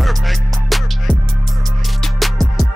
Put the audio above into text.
Perfect.